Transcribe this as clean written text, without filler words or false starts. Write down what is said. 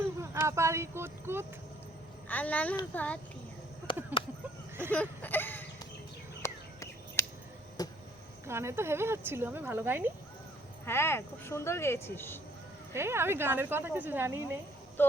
আপারি কুত কুত। আনানা ফাতিয়া। গানে তো হেভি হচ্ছিল, আমি ভালো গাইনি? হ্যাঁ, খুব সুন্দর গেয়েছিস। হ্যাঁ, আমি গানের কথা কিছু জানি নে। তো।